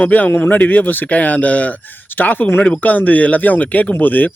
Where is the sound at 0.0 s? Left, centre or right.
Left.